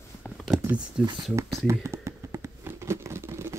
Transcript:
But it's just Soapsy.